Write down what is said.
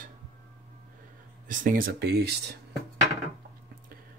This thing is a beast.